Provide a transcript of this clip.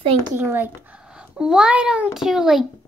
Thinking like, why don't you like